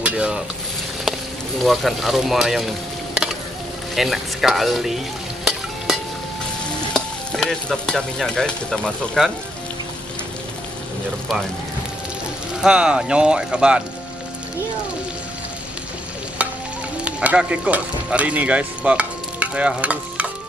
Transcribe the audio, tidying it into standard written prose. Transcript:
Dia mengeluarkan aroma yang enak sekali. Ini sudah pecah minyak guys, kita masukkan rempah ini. Ha, nyok kaban. Agak kekok hari ini guys, sebab saya harus.